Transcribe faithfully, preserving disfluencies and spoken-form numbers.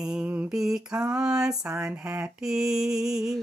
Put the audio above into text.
Because I'm happy.